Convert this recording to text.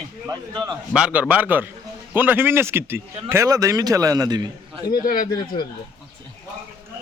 বার কর, বার কর। কোনটা হিমিনেস কীর্তি ঠেলা দে, এমনি ঠেলা না দিবি। তুমি টাকা দিলে চলবে।